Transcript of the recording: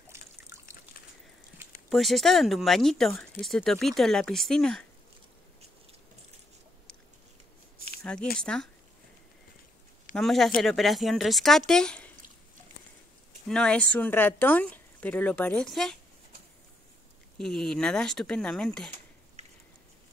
Pues está dando un bañito este topito en la piscina. Aquí está. Vamos a hacer operación rescate. No es un ratón, pero lo parece. Y nada estupendamente.